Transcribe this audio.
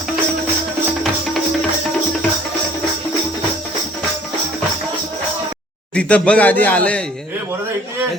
तिथं बघ, आधी आलंय.